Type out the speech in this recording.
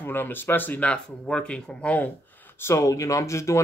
Them, especially not from working from home. So, you know, I'm just doing